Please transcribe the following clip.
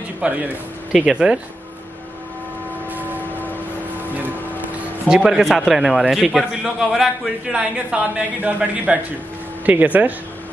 Zipper, ये देखो। ठीक है सर, ये देखो जिपर के साथ रहने वाले हैं। ठीक है, पिल्लो कवर है, क्विल्टेड आएंगे, साथ में आएगी डबल बेड की बेडशीट। ठीक है सर।